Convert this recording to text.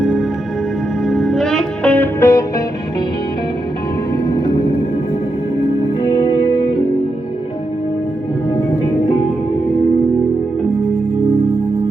(no speech)